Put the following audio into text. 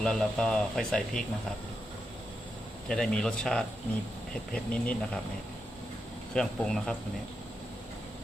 แล้วเราก็ค่อยใส่พริกนะครับ จะได้มีรสชาติมีเผ็ดๆนิดๆนะครับนี่ เครื่องปรุงนะครับตัวนี้